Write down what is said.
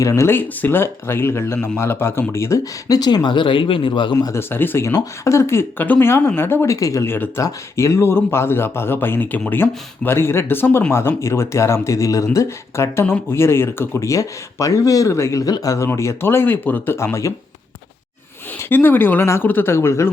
நிலை சில ரயில்களில் நம்மால் பார்க்க முடியுது. நிச்சயமாக ரயில்வே நிர்வாகம் அதை சரி செய்யணும். அதற்கு கடுமையான நடவடிக்கைகள் எடுத்தால் எல்லோரும் பாதுகாப்பாக பயணிக்க முடியும். வருகிற டிசம்பர் மாதம் 26ஆம் தேதியிலிருந்து கட்டணம் உயர இருக்கக்கூடிய பல்வேறு ரயில்கள் அதனுடைய தொலைவை பொறுத்து அமையும். இந்த வீடியோவில் நான் கொடுத்த தகவல்கள்.